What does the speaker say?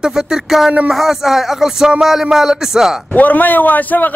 Tafatirkaana maxaas ahay? Aqal Soomaali maa la dhisaa? War maya, waa shabaq.